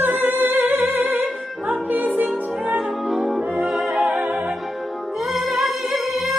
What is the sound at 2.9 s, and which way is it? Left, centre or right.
Music, centre.